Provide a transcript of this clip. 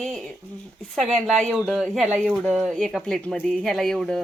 सगळ्यांना एवढं, ह्याला एवढं एका प्लेटमध्ये, ह्याला एवढं.